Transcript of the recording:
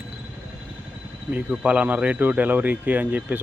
మీకు పలానా రేటు డెలివరీకి అని చెప్పేసి.